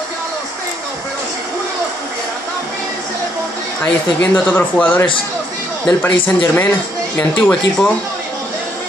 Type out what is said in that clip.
Ahí estáis viendo a todos los jugadores del Paris Saint-Germain, mi antiguo equipo.